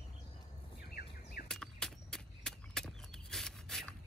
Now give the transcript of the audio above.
(no speech)